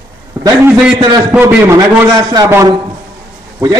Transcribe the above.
A devizahiteles probléma megoldásában, hogy